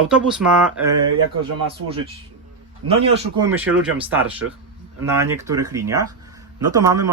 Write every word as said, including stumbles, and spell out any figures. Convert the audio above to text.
Autobus ma, e, jako że ma służyć, no nie oszukujmy się, ludziom starszych na niektórych liniach, no to mamy